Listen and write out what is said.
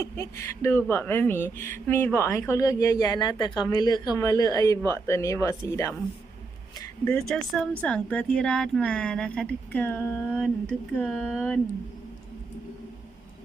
ดูเบาะแม่หมี มีเบาะให้เขาเลือกเยอะแยะนะ แต่เขาไม่เลือกเขามาเลือกไอ้เบาะตัวนี้เบาะสีดำดูเจ้าส้มสองตัวที่รอดมานะคะ ทุกคน ทุกคน